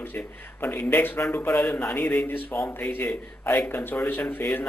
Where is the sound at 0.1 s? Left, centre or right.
Left.